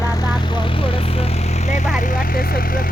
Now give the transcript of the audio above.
दाखवा थोडस, लय भारी वाटतंय सगळं.